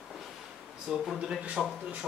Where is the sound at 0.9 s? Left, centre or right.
Centre.